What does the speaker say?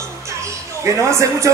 Que nos hace mucho.